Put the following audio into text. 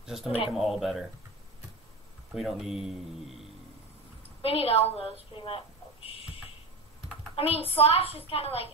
Just to make them all better. We don't need... We need all those, pretty much. I mean, Slash is kind of like